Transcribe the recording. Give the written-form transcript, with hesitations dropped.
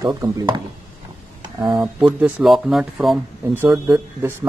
Out completely. Put this lock nut from, insert this.